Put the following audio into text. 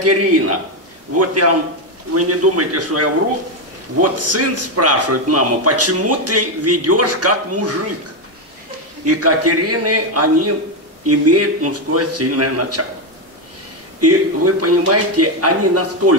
Екатерина. Вот я вам, вы не думайте, что я вру. Вот сын спрашивает маму, почему ты ведешь как мужик? И Катерины, они имеют мужское сильное начало. И вы понимаете, они настолько